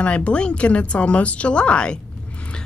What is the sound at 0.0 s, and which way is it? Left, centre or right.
Speech, left.